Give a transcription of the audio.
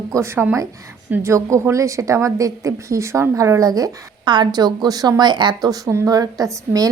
সময় যজ্ঞ হলে সেটা আমার দেখতে ভীষণ ভালো লাগে। আর যজ্ঞর সময় এত সুন্দর একটা স্মেল।